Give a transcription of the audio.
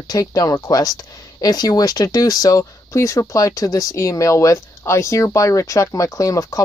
Takedown request. If you wish to do so, please reply to this email with, "I hereby retract my claim of